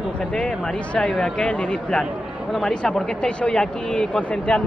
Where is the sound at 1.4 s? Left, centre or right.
Left.